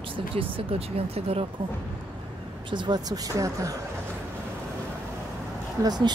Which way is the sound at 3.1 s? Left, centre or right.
Right.